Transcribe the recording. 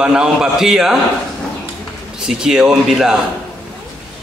Wanaomba pia, tusikie ombi lao.